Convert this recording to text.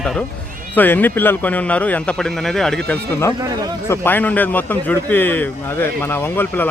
అంటారు. సో ఎన్ని పిల్లలు కొని ఉన్నారు, ఎంత పడింది అనేది అడిగి తెలుసుకుందాం. సో పైన ఉండేది మొత్తం జుడిపి, అదే మన ఒంగోలు పిల్లలు.